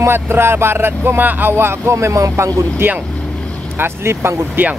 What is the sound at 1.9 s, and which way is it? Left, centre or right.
Speech, right.